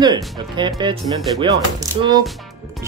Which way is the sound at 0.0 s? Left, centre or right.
Centre.